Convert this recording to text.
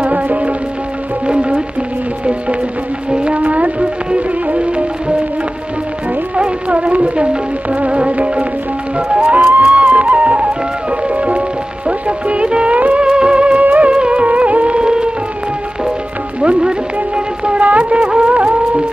করে। বন্ধুর পিরিতে শেল হানছে আমার বুকে রে, হাই হাই পরাণ কেমন করে। ও সখী রে, বন্ধুর প্রেমের পোড়া দেহ।